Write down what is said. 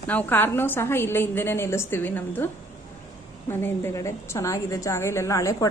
ನಾವು ಕಾರ್ನೂ ಸಹ ಇಲ್ಲೇ ಹಿಂದೆನೇ ನಿಲ್ಲಿಸ್ತೀವಿ. ನಮ್ಮದು ಮನೆ ಹಿಂದೆಗಡೆ ಚೆನ್ನಾಗಿದೆ ಜಾಗ. ಇಲ್ಲೆಲ್ಲ ಹಳೆ.